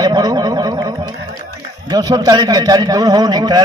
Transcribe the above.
ପଡୁ। ଜୋରସୋର ତାଳି ଟିକେ, ତାଳି ଜୋର ହଉନି।